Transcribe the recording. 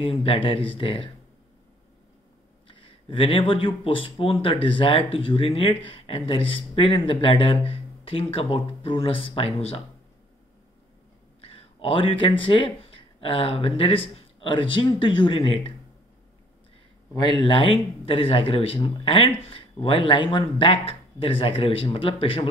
In bladder is there. Whenever you postpone the desire to urinate and there is pain in the bladder, think about Prunus spinosa. Or you can say when there is urging to urinate, while lying there is aggravation, and while lying on back there is aggravation. Matlab patient.